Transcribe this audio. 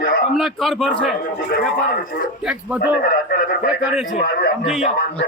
તમને કર ભરશે વેપારી, ટેક્સ બધો એ કરે છે, સમજી ગયા?